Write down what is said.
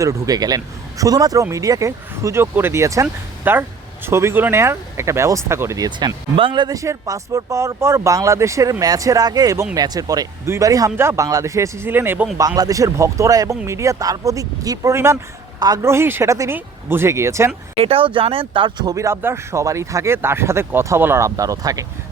ঢুকে গেলেন। শুধুমাত্র মিডিয়াকে সুযোগ করে দিয়েছেন, তার ছবিগুলো নেয়ার একটা ব্যবস্থা করে দিয়েছেন। বাংলাদেশের পাসপোর্ট পাওয়ার পর বাংলাদেশের ম্যাচের আগে এবং ম্যাচের পরে দুইবারই হামজা বাংলাদেশে এসেছিলেন এবং বাংলাদেশের ভক্তরা এবং মিডিয়া তার প্রতি কী পরিমাণ আগ্রহী সেটা তিনি বুঝে গিয়েছেন। এটাও জানেন তার ছবির আবদার সবারই থাকে, তার সাথে কথা বলার আবদারও থাকে।